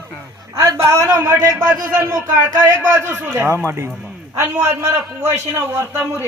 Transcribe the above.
આજ બાવાનો મઠ એક બાજુ છે અને હું કાળકા એક બાજુ છું લે. હા માડી. અને હું આજ મારા કુવાસીના વર્તા હું.